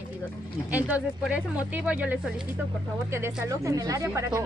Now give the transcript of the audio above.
Entonces, por ese motivo yo les solicito por favor que desalojen el área para que